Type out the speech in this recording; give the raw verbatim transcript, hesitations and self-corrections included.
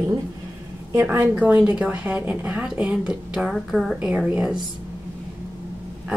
And I'm going to go ahead and add in the darker areas.